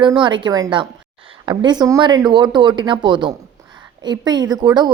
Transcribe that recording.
அரைக்க வேண்டாம். அப்படியே சும்மா 2 ஓட்டு ஓட்டினா போதும். இப்போ இது கூட.